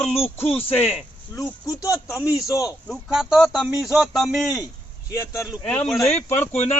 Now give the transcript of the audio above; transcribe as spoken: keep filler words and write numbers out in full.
લુખું છે. લુકું તો તમે છો. લુખા તો તમે છો તમે. શેતર લુખું પડે. એમ નહીં, પણ કોઈના.